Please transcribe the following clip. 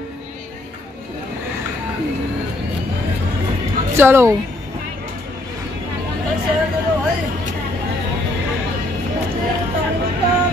चलो।